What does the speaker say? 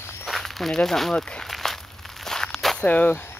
When it doesn't look so